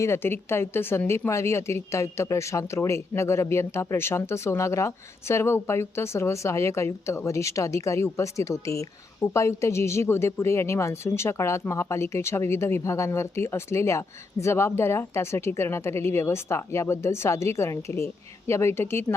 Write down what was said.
अतिरिक्त आयुक्त संदीप माळवी, अतिरिक्त आयुक्त प्रशांत रोडे, नगर अभियंता प्रशांत सोनाग्रा, सर्व उपायुक्त, सर्व सहाय्यक आयुक्त, वरिष्ठ अधिकारी उपस्थित होते. उपायुक्त जी जी गोदेपुरे यांनी मान्सूनच्या काळात महापालिकेच्या विविध विभागांवरती असलेल्या जबाबदाऱ्या, त्यासाठी करण्यात आलेली व्यवस्था याबद्दल सादरीकरण केले. या बैठकीत.